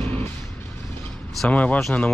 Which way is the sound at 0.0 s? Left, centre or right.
Left.